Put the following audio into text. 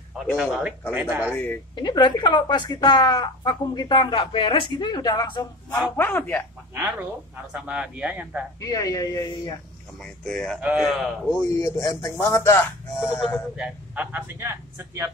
Kalau kita balik, Kalau kita balik. Ini berarti kalau pas kita vakum kita nggak beres gitu ya udah langsung ngaruh banget ya? Ngaruh sama dia yang ntar. Iya. Sama itu ya. Oh iya tuh enteng banget dah. Nah. Artinya setiap